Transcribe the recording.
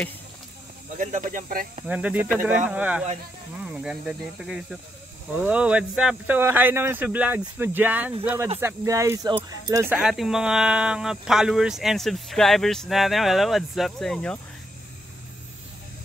Maganda ba dyan, pre? Maganda dito, guys. Maganda dito, guys. Oh, what's up? So, hi naman sa vlogs mo dyan. So, what's up, guys? So, hello sa ating mga followers and subscribers natin. Hello, what's up sa inyo?